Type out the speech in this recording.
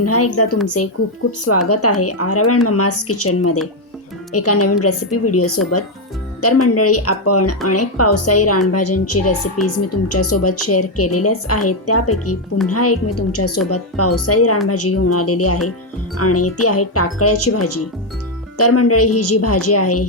पुन्हा एकदा तुमचे खूप खूप स्वागत आहे आरव अँड ममास किचनमध्ये एका नवीन रेसिपी व्हिडिओसोबत. तर मंडळी, आपण अनेक पावसाळी रानभाज्यांची रेसिपीज मी तुमच्यासोबत शेअर केलेल्याच आहेत. त्यापैकी पुन्हा एक मी तुमच्यासोबत पावसाळी रानभाजी घेऊन आलेली आहे आणि ती आहे टाकळ्याची भाजी. तर मंडळी, ही जी भाजी आहे.